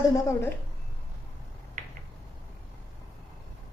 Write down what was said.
Dhana powder.